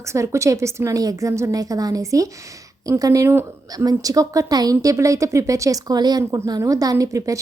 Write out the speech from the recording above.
వరకు చేపిస్తున్నాను, ఈ ఎగ్జామ్స్ ఉన్నాయి కదా అనేసి. ఇంకా నేను మంచిగా ఒక టైం టేబుల్ అయితే ప్రిపేర్ చేసుకోవాలి అనుకుంటున్నాను. దాన్ని ప్రిపేర్.